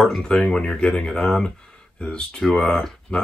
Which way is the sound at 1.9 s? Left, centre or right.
Centre.